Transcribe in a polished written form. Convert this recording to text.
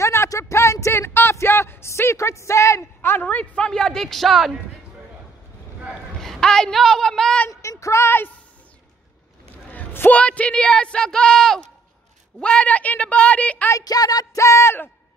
You're not repenting of your secret sin and rid from your addiction. I know a man in Christ 14 years ago, whether in the body, I cannot tell.